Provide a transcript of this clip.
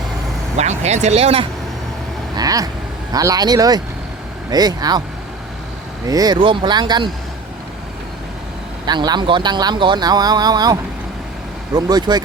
วางแผนเสร็จแล้วนะ หาลายนี้เลย นี่เอา นี่รวมพลังกัน ตั้งลำก่อนตั้งลำก่อนเอา รวมด้วยช่วย